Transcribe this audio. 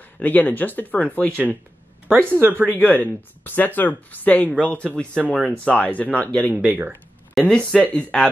And again, adjusted for inflation, prices are pretty good, and sets are staying relatively similar in size, if not getting bigger. And this set is